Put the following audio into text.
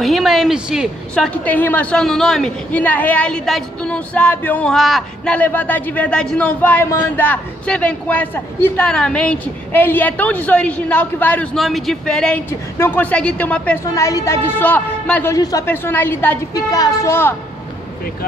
Rima MC, só que tem rima só no nome e na realidade tu não sabe honrar. Na levada de verdade não vai mandar. Cê vem com essa e tá na mente. Ele é tão desoriginal que vários nomes diferentes. Não consegue ter uma personalidade só, mas hoje sua personalidade fica só. Fica.